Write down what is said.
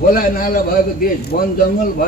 खोला नाला भएको देश, वन जङ्गल।